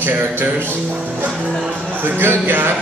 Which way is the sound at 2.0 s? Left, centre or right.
Right.